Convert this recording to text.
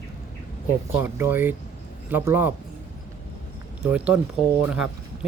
โอบกอดโดย รอบๆ โดยต้นโพนะครับ